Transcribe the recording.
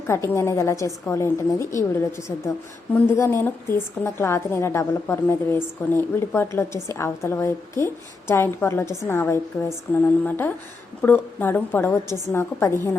Cutting అనేది ఎలా చేసుకోవాలి ఏంటనేది ఈ వీడియోలో చూసేద్దాం. ముందుగా నేను తీసుకున్న క్లాత్ని ఇలా డబుల్ పొర మీద వేసుకొని విడిపాట్లు వచ్చేసి అవతల వైపుకి, జాయింట్ పొరలు వచ్చేసి నా వైపుకి వేసుకున్నాను అనమాట. ఇప్పుడు నడుము పొడవు వచ్చేసి నాకు 15.